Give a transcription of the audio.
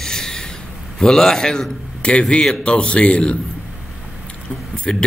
فلاحظ كيفية توصيل في.